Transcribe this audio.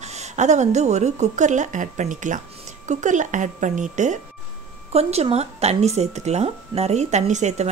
அதை வந்து ஒரு குக்கரில் ஆட் பண்ணிக்கலாம். குக்கரில் ஆட் பண்ணிவிட்டு கொஞ்சமாக தண்ணி சேர்த்துக்கலாம். நிறைய தண்ணி சேர்த்த